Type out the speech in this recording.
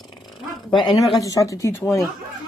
But I never got to shot to 220.